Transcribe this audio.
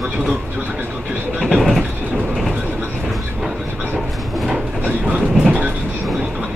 後ほど乗車券特急診断券を指示をいたします。よろしくお願いいたします。次は南石津に停まり。